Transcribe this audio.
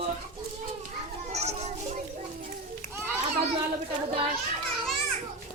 આ બાજુ હાલો બેટા બધા.